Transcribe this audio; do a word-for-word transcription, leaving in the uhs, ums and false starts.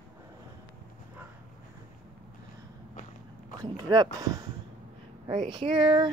Cleaned it up right here.